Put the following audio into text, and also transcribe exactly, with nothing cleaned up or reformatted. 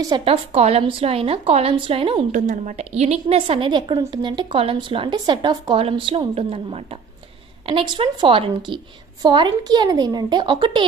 Set of కాలమ్స్లో అయినా కాలమ్స్లో అయినా ఉంటుందన్నమాట. యూనిక్నెస్ అనేది ఎక్కడ ఉంటుందంటే కాలమ్స్లో, అంటే సెట్ ఆఫ్ కాలమ్స్లో ఉంటుందన్నమాట. And next one foreign key. Foreign key అనేది ఏంటంటే ఒక.